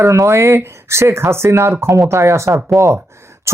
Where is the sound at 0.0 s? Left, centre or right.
Right.